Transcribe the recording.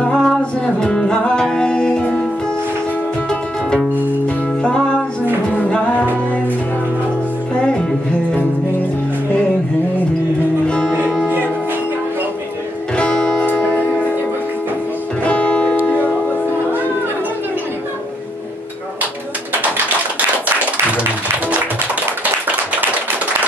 Stars in the night, stars in the night, hey, hey, hey, hey, hey.